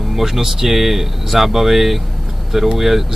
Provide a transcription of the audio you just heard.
Možnosti zábavy, kterou je.